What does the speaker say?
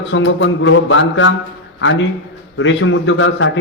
संगोपन गृह बांधकाम आणि रेशीम उद्योगासाठी.